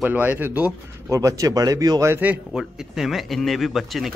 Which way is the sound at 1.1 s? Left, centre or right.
Right.